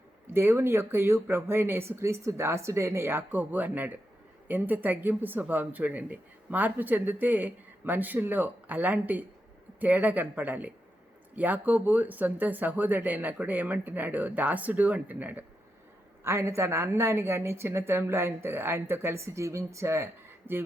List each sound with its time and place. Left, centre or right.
0.3 s a woman's voice: right
16.2 s a woman's voice: right